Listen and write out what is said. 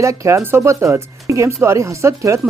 खेळांसोबतच गेम्सद्वारे हसत खेळत.